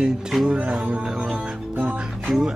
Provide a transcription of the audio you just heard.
2, 1, 2.